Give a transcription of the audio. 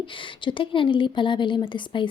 ಜೊತೆಗೆ ನಾನಿಲ್ಲಿ ಪಲಾವ್ ಎಲೆ ಮತ್ತು ಸ್ಪೈಸ್.